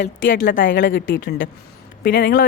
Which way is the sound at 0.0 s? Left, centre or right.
Left.